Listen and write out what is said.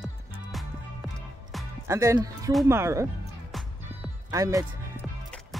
And then through Mara, I met